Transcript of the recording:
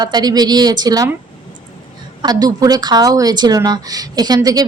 তাড়াতাড়ি বেরিয়ে গেছিলাম, আর দুপুরে খাওয়াও হয়েছিল না। এখান থেকে।